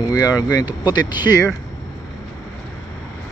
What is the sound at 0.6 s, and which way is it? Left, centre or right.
Speech, left.